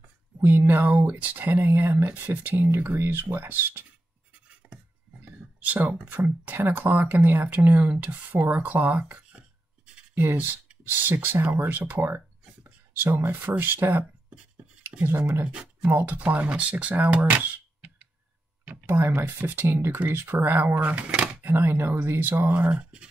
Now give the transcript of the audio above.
We know it's 10 a.m. at 15 degrees west. So from 10 o'clock in the afternoon to 4 o'clock is 6 hours apart. So my first step is I'm going to multiply my 6 hours by my 15 degrees per hour, and I know these are